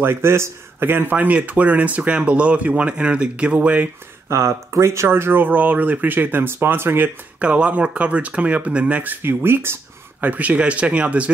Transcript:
Like this. Again, find me at Twitter and Instagram below if you want to enter the giveaway. Great charger overall. Really appreciate them sponsoring it. Got a lot more coverage coming up in the next few weeks. I appreciate you guys checking out this video.